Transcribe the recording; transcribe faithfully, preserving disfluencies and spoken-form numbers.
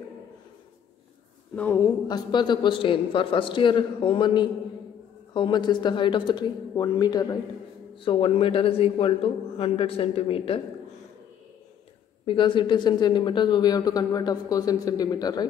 Now as per the question, for first year how many, how much is the height of the tree? one meter, right? So one meter is equal to hundred centimeter. Because it is in centimeter, so we have to convert of course in centimeter, right?